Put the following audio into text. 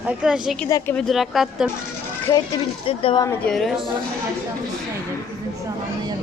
Arkadaşlar 2 dakika bir duraklattım. Kayıtla birlikte devam ediyoruz. Yaşanmış şeyler. Bizim şu an anlayabildiğimiz.